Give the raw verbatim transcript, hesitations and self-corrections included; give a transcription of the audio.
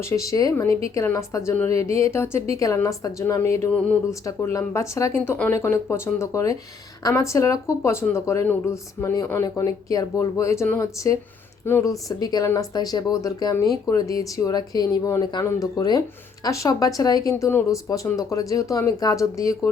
শেষে মানে বিকেলের নাস্তার জন্য রেডি। এটা হচ্ছে বিকেলের নাস্তার জন্য আমি এই নুডলসটা করলাম। বাচ্চারা কিন্তু অনেক অনেক পছন্দ করে, আমার ছেলেরা খুব পছন্দ করে নুডলস, মানে অনেক অনেক কি আর বলবো। এই জন্য হচ্ছে নুডলস বিকেলের নাস্তা হিসেবে ওদেরকে আমি করে দিয়েছি, ওরা খেয়ে নিব অনেক আনন্দ করে। আর সব বাচ্চারাই কিন্তু নুডলস পছন্দ করে, যেহেতু আমি গাজর দিয়ে করি।